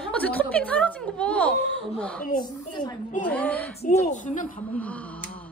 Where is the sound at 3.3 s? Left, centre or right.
Centre.